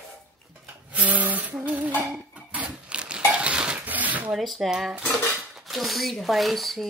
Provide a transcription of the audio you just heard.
What is that? Doritos. Spicy.